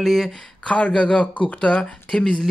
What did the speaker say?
Karga Gakkuk'ta temizliği.